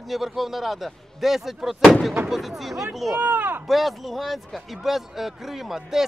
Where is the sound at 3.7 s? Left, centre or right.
Centre.